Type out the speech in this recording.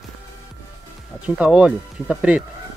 A tinta óleo, tinta preta.